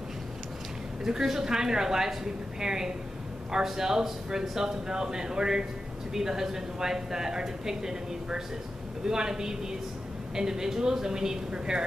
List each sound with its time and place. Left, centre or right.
1.0 s speech: centre